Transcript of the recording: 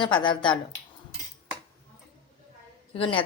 పదార్థాలు. ఇగో.